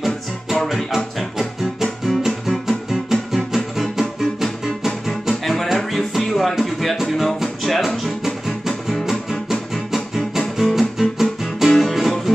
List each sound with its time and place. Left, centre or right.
0.0 s music: centre